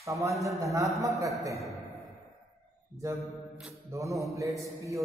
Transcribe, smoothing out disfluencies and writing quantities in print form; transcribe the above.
का मान जब धनात्मक रखते हैं, जब दोनों प्लेट्स P और